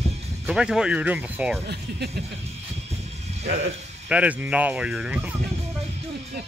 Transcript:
Go back to what you were doing before. Yeah, that is not what you were doing before.